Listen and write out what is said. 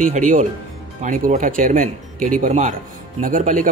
હડિયોલ, પાણી પુરવઠા ચેરમેન કેડી પરમાર, નગરપાલિકા.